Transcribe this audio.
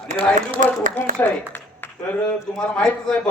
आणि राहिली गोष्ट हुकुमशाही, तर तुम्हाला माहितच आहे.